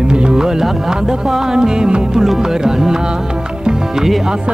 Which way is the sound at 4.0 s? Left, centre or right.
Centre.